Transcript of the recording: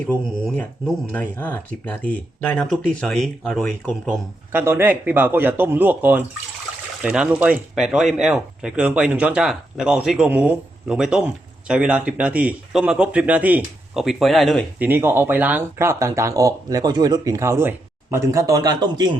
โครงหมูเนี่ยนุ่มใน 50 นาที ได้น้ำซุปที่ใสอร่อยกลมๆขั้นตอนแรกพี่บ่าวก็จะต้มลวกก่อน ใส่น้ำลงไป 800 ml ใส่เกลือลงไป 1 ช้อนชา แล้วก็เอาซี่โครงหมูลงไปต้ม ใช้เวลา 10 นาที ต้มมาครบ 10 นาที ก็ปิดไฟได้เลย ทีนี้ก็เอาไปล้างคราบต่างๆออก แล้วก็ช่วยลดกลิ่นคาวด้วย มาถึงขั้นตอนการต้มจริง